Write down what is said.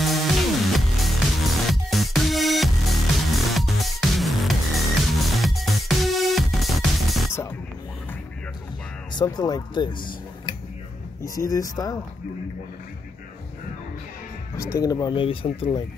So, something like this. You see this style? I was thinking about maybe something like